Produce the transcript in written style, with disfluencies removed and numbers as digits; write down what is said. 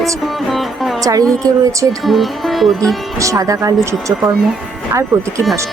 চারিদিকে রয়েছে ধূপ, প্রদীপ, সাদা কালো চিত্রকর্ম আর প্রতীকী ভাস্কর্য।